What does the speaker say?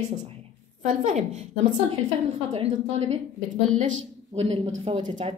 صحيح. فالفهم لما تصلح الفهم الخاطئ عند الطالبة بتبلش غنة المتفاوتة.